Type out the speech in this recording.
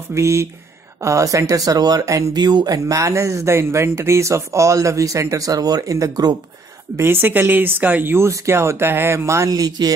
vCenter server and view and manage the inventories of all the vCenter server in the group. Basically इसका use क्या होता है, मान लीजिए।